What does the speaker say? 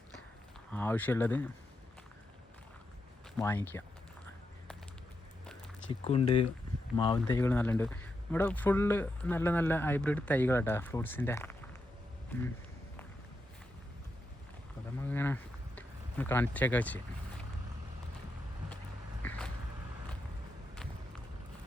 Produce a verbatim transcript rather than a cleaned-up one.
ആവശ്യമുള്ളത് വാങ്ങിക്കുക. ചിക്കുണ്ട്, മാവും തൈകൾ നല്ലുണ്ട്. ഇവിടെ ഫുള്ള് നല്ല നല്ല ഹൈബ്രിഡ് തൈകളാട്ടാ ഫ്രൂട്ട്സിന്റെ. അത് നമുക്കിങ്ങനെ കാണിച്ചൊക്കെ വെച്ച്.